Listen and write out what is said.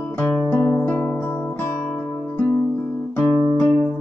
(no speech)